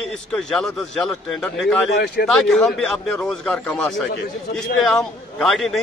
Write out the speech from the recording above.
इसको जल्द अज जल्द टेंडर निकाले ताकि हम भी अपने रोजगार कमा सके। इस पे हम गाड़ी नहीं।